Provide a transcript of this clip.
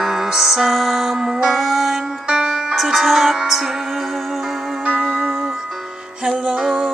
Someone to talk to. Hello.